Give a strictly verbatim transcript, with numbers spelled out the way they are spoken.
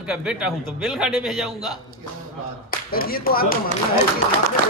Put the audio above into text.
का बेटा हूं तो बेलघाटे में जाऊंगा। सर ये तो आपका मानना है कि आपने।